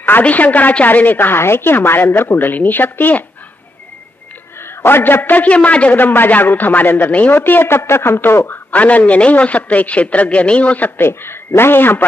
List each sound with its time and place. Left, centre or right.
0.2 s a woman's voice: left
4.6 s a man's voice: left
5.9 s speech: left
7.3 s a woman's voice: left
8.7 s a man's voice: left
11.0 s a woman's voice: left